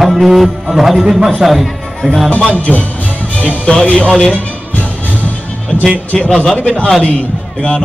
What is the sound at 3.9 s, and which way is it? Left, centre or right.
Speech, left.